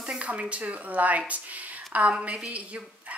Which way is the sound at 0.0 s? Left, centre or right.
Right.